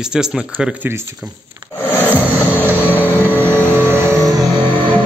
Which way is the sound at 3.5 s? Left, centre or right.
Right.